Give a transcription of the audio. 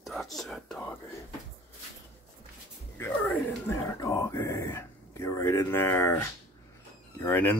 That's it, doggy. Get right in there, doggy. Get right in there. Get right in.